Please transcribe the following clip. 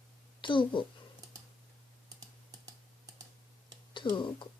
Tugu. Tugu.